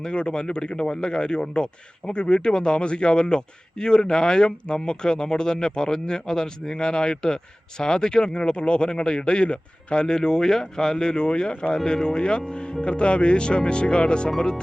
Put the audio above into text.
പന്നികളോട് മല്ല് പിടിക്കേണ്ട വല്ല കാര്യമുണ്ടോ? നമുക്ക് വീട്ടിൽ വന്ന് താമസിക്കാമല്ലോ. ഈ ഒരു ന്യായം നമുക്ക് നമ്മുടെ തന്നെ പറഞ്ഞ് അതനുസരിച്ച് നീങ്ങാനായിട്ട് സാധിക്കണം. ഇങ്ങനെയുള്ള പ്രലോഭനങ്ങളുടെ ഇടയിൽ. Hallelujah, hallelujah, hallelujah. കർത്താവ് യേശു മിശിഹായുടെ സമൃദ്ധ.